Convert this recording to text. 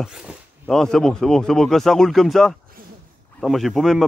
Non, c'est bon, c'est bon, c'est bon. Quand ça roule comme ça. Attends, moi j'ai paumé ma